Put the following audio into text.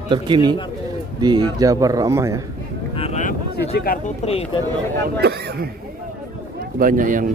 Terkini di Jabarrahmah ya. Siji kartu tri. Banyak yang